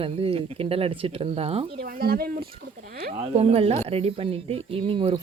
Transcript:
வந்து கிண்டல் அடிச்சிட்டு இருந்தான். இது வந்தாலே முடிச்சு கொடுக்குறேன். பொங்கல்லாம் ரெடி பண்ணிவிட்டு ஈவினிங் ஒரு